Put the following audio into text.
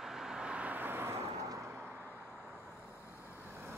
(no speech)